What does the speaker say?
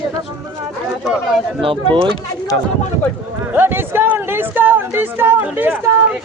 90। Discount, discount, discount, discount.